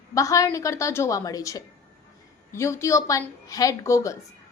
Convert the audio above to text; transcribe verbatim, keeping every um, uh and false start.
બહાર નીકળતા જોવા મળે છે. યુવતીઓ પણ હેડ ગોગલ્સ.